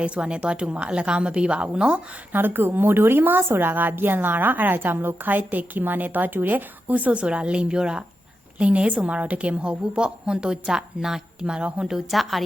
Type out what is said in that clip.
ဆိုတာနဲ့သွားတူမှာအလကားမပေးပါဘူးနော်နောက်တစ်ခု 戻ります ဆိုတာကပြန်လာတာအဲ့ဒါကြောင့်မလို့ 帰ってきます နဲ့သွားတူတယ်။嘘ဆိုတာလိမ်ပြောတာလိမ်နေဆိုမှတော့တကယ်မဟုတ်ဘူးပေါ့။本当じゃないဒီမှာတော့ 本当じゃあ。